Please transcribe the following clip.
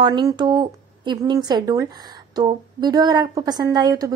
Morning to evening schedule. तो video अगर आपको पसंद आई हो तो।